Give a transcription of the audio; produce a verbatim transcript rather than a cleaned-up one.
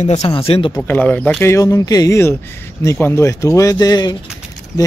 De San Jacinto, porque la verdad que yo nunca he ido, ni cuando estuve de, de